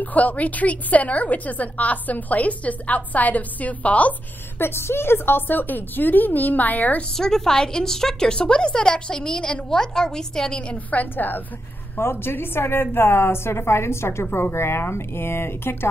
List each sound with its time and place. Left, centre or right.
0.0 s a woman's voice: left
4.6 s speech: left
7.1 s a woman's voice: centre
10.9 s speech: left
12.0 s a woman's voice: left